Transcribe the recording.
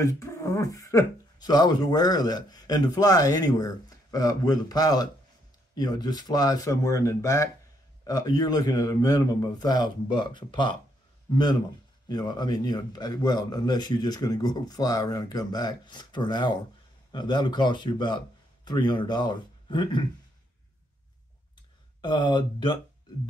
So I was aware of that. And to fly anywhere with a pilot, you know, just fly somewhere and then back, you're looking at a minimum of $1,000 a pop, minimum. You know, I mean, you know, well, unless you're just going to go fly around and come back for an hour, that'll cost you about $300.